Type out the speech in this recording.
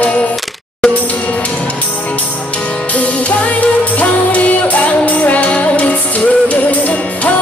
We ride a pony round and round, it's digging a